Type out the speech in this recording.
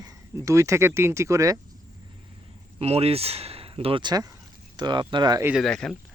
2 থেকে 3টি করে মরিচ ধরছে। তো আপনারা এই যে দেখেন।